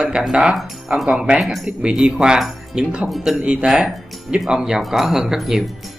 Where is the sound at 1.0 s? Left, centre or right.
Centre.